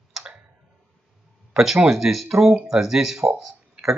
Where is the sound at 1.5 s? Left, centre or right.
Centre.